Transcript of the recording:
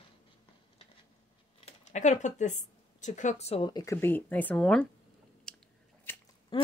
I gotta put this to cook so it could be nice and warm.